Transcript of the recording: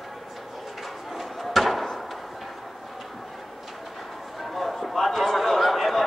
Ładnie,